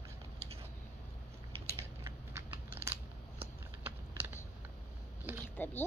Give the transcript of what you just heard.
Y está bien.